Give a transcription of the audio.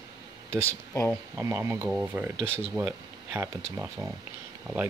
This, oh, I'm gonna go over it. This is what happened to my phone. I like.